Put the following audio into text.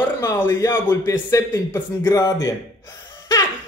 Normāli jāguļ pie 17 grādiem. Ha!